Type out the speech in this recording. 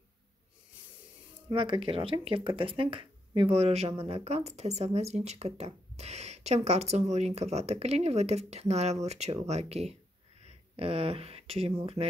Հիմա կկիրառենք և կտեսնենք մի որոշ ժամանակ անց, թե սա մեզ ինչ կտա։ Չեմ կարծում, որ ինքը վատը կլինի, որովհետև հնարավոր չէ ուղղակի ջրիմուռներ։